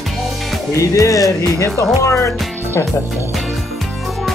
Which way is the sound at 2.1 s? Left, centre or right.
Left.